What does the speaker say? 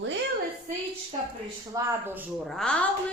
Коли лисичка прийшла до журавлика,